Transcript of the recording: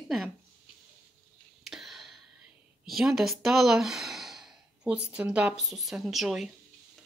Я достала вот сциндапсус Enjoy.